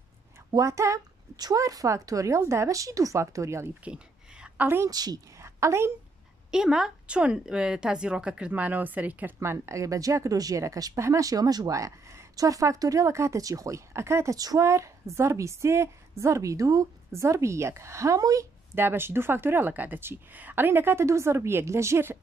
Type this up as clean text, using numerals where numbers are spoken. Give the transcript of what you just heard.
واتە چوار factorial دابەشی دوو factorial ی بکەین. ئەڵێن چی؟ ئەڵێن ئێمە چۆن تا zero کە کردمانەوە سەری کردمان بە جیا کردو ژێرەکەش بە هەمان شێوەمەش وایە. چوار factorial ئەکاتە چی خۆی؟ ئەکاتە چوار زەربی سێ زەربی دوو زەربی یەک، هەمووی دابەشی دوو factorial ئەکاتە چی؟ ئەڵێن ئەکاتە دوو زەربی یەک لە ژێر.